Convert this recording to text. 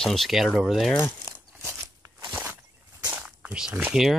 Some scattered over there. There's some here.